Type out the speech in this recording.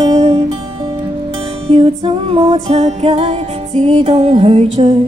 要怎麼拆解？只懂去追。